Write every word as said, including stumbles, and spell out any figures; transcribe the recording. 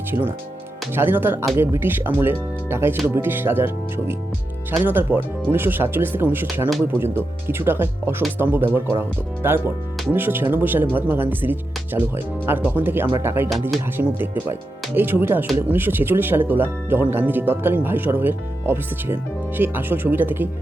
ছিল না। স্বাধীনতার আগে ব্রিটিশ আমলে টাকায় ছিল ব্রিটিশ রাজার ছবি। স্বাধীনতার পর উনিশশো সাতচল্লিশ থেকে উনিশশো ছিয়ানব্বই পর্যন্ত কিছু টাকায় অশোক স্তম্ভ ব্যবহার করা হতো। তারপর উনিশশো ছিয়ানব্বই সালে মহাত্মা গান্ধী সিরিজ চালু হয়, আর তখন থেকে আমরা টাকায় গান্ধীজির হাসি মুখ দেখতে পাই। এই ছবিটা আসলে উনিশশো ছেচল্লিশ সালে তোলা, যখন গান্ধীজি তৎকালীন ভাইসরয়ের অফিসে ছিলেন। সেই আসল ছবিটা থেকেই।